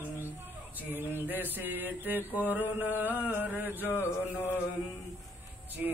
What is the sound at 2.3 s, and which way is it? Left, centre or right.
Music, left.